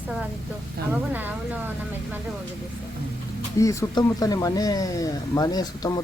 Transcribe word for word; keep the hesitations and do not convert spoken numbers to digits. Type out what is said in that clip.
ಆಗಿತ್ತು. ಅವಾಗೂ ನಾವು ನಮ್ಮ ಯಜಮಾನ್ರೆ ಹೋಗಿದ್ವಿ ಸರ್. ಈ ಸುತ್ತಮುತ್ತ ನಿಮ್ಮ ಮನೆ ಮನೆ ಸುತ್ತಮುತ್ತ.